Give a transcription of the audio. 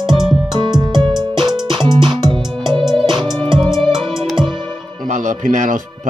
With my little piano.